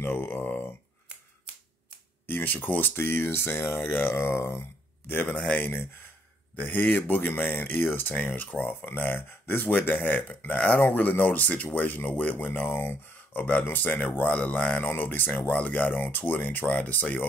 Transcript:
Even Shakur Stevenson, I got Devin Haney. The head boogeyman is Terence Crawford. Now, this is what that happened. Now, I don't really know the situation or what went on about them saying that Rolly line. I don't know if they saying Rolly got on Twitter and tried to say